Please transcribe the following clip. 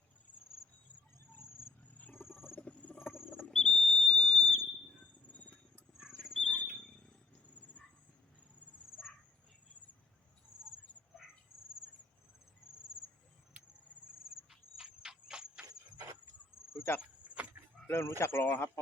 เริ่มรู้จักรอครับ.